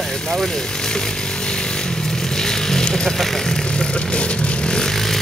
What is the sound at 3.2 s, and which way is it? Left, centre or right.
Speech, centre.